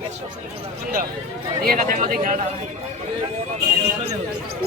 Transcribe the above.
কোনটা?